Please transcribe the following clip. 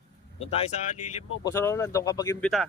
Doon tayo sa lilim mo, Boss Roland, doon ka mag-imbita.